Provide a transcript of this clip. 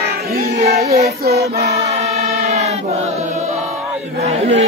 Iye Yesu mambo.